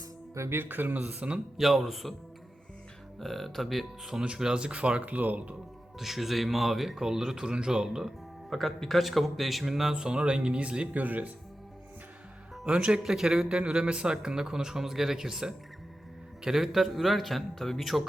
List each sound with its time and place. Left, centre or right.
0.3 s speech: right
0.6 s speech: right
1.5 s speech: centre
3.2 s speech: centre
4.2 s speech: centre
6.0 s speech: centre
8.4 s speech: centre
10.9 s speech: right
12.6 s a man's voice: centre